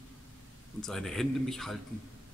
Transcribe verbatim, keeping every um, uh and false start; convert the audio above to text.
und seine Hände mich halten.